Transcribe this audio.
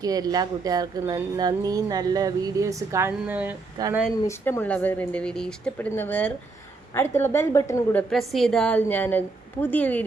എല്ലാ കൂട്ടുകാർക്കും നന്ദി. നല്ല വീഡിയോസ് കാണാൻ ഇഷ്ടമുള്ളവർ, എന്റെ വീഡിയോ ഇഷ്ടപ്പെടുന്നവർ അടുത്തുള്ള ബെൽ ബട്ടൺ കൂടെ പ്രസ് ചെയ്താൽ ഞാൻ പുതിയ വീഡിയോ.